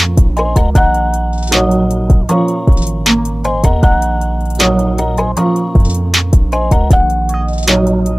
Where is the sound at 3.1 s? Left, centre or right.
Centre.